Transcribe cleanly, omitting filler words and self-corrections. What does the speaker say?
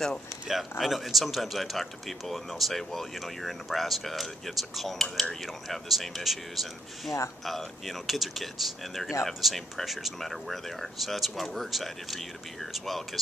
So Yeah, I know. And sometimes I talk to people and they'll say, well, you know, you're in Nebraska, it's a calmer there, you don't have the same issues. And, you know, kids are kids and they're going to have the same pressures no matter where they are. So that's why we're excited for you to be here as well, because